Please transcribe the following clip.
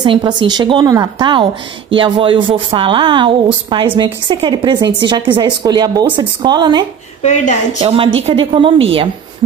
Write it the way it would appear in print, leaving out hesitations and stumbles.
Exemplo, assim, chegou no Natal e a avó e o vô falam, ah, ou os pais mesmo, o que você quer de presente? Se já quiser escolher a bolsa de escola, né? Verdade. É uma dica de economia.